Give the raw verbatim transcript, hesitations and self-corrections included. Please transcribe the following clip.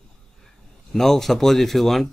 Now suppose if you want